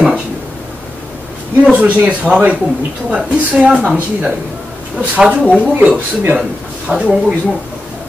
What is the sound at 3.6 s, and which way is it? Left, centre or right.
Speech, centre.